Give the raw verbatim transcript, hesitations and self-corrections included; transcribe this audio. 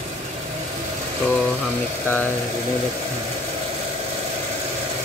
तो हम इसका रिव्यू देखते हैं।